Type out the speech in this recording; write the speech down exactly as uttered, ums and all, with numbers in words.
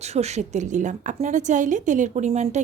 সর্ষের তেল দিলাম। আপনারা চাইলে তেলের পরিমাণটা